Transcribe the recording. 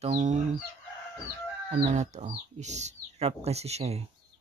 Itong ano na to is rough kasi siya eh.